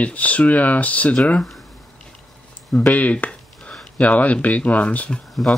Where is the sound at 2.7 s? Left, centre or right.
Left.